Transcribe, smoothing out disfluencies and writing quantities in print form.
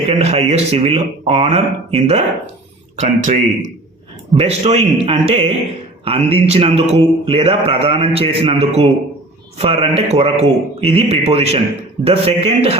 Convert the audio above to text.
Second highest civil honour in the country. Bestowing అంటే అందించినందుకు లేదా ప్రదానం చేసినందుకు. ఫర్ అంటే కొరకు, ఇది preposition. The second.